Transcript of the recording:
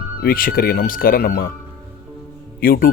ವೀಕ್ಷಕರಿಗೆ ನಮಸ್ಕಾರ. ನಮ್ಮ ಯೂಟ್ಯೂಬ್.